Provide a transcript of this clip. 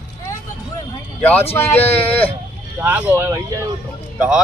क्या चीज है? धागो है भैया, वो तो।